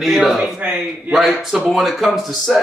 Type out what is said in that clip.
Need of, paid, yeah. Right? So, but when it comes to sex,